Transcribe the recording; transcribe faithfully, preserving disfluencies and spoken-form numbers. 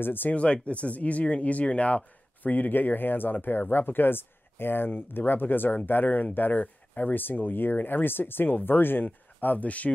It seems like this is easier and easier now for you to get your hands on a pair of replicas, and the replicas are better and better every single year, and every single version of the shoe.